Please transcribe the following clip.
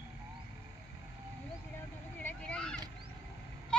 कीड़ा उठा लो, कीड़ा कीड़ा।